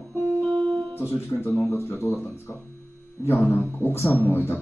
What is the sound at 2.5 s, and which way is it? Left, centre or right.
Speech, left.